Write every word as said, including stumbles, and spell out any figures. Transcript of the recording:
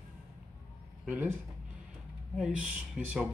Beleza? É isso. Esse é o